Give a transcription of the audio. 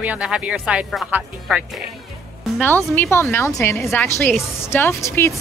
Be on the heavier side for a hot theme park day. Mel's Meatball Mountain is actually a stuffed pizza.